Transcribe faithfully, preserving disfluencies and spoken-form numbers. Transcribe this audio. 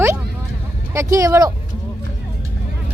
อยากขี่บ่ลูก?